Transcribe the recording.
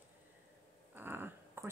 Of course,